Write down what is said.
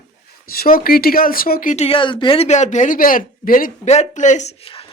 So critical, so critical, very bad, very bad, very bad place.